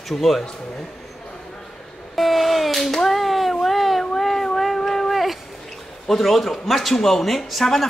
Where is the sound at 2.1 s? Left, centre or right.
Centre.